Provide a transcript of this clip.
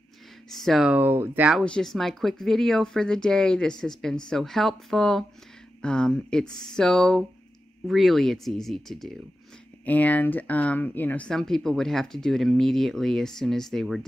So that was just my quick video for the day. This has been so helpful. It's so really, it's easy to do. And, you know, some people would have to do it immediately as soon as they were